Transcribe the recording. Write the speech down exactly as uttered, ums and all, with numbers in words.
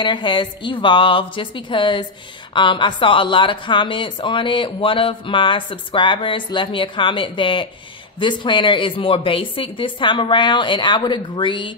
Has evolved just because um, I saw a lot of comments on it. One of my subscribers left me a comment that this planner is more basic this time around, and I would agree.